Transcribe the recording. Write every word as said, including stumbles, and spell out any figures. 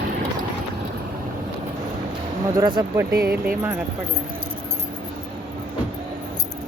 मधुराचा birthday लय महागात पडला.